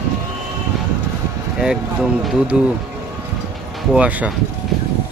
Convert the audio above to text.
একদম দুদু কুয়াশা।